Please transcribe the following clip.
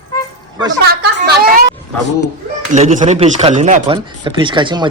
बस. बाबू, लय दिवसांनी फिश खाल्ली ना आपण, तर फिश खायची मजा.